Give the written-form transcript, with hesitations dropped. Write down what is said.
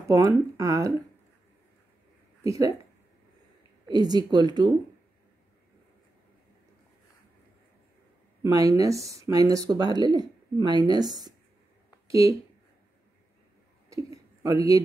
Upon are, दिख रहा है, is equal to minus, minus को बाहर ले लें, माइनस के, ठीक है, और ये।